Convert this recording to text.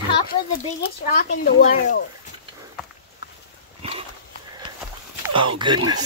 Top of the biggest rock in the world. Oh, goodness.